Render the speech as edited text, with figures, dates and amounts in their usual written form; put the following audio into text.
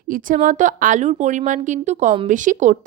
ইচ্ছে মতো আলুর পরিমাণ কিন্তু কম বেশি করতে।